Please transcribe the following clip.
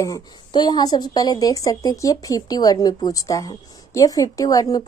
हैं। तो यहाँ सबसे पहले देख सकते हैं कि ये 50 वर्ड में पूछता है, ये 50 वर्ड में।